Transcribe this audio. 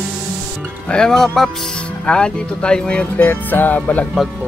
Ayan mga paps, andito tayo ngayon ulit sa Balagbag.